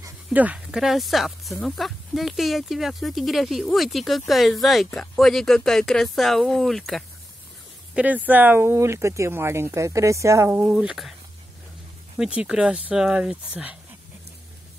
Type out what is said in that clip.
Да, красавцы. Ну-ка, дай-ка я тебя фотографию. Ой, ты какая зайка. Ой, ты какая красавулька. Красавулька ты маленькая, красавулька. Ой, ты красавица.